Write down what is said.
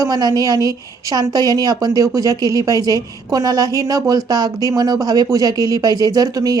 मनाने आणि शांत यांनी आपण देवपूजा केली पाहिजे. कोणालाही न बोलता अगदी मनोभावे पूजा केली पाहिजे. जर तुम्ही